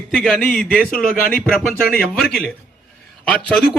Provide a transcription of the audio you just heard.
వ్యక్తి కానీ ఈ దేశంలో కానీ ప్రపంచం కానీ ఎవ్వరికీ లేదు. ఆ చదువుకో.